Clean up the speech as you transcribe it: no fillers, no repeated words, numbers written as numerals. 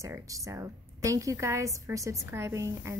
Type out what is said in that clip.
So thank you guys for subscribing and